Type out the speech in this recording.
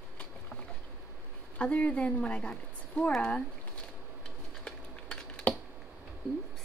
Other than what I got at Sephora, oops.